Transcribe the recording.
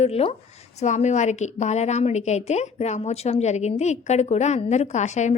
స్వామివారికి బాలరాముడికి అయితే గ్రామోత్సవం జరిగింది. ఇక్కడ కూడా అందరూ కాషాయం.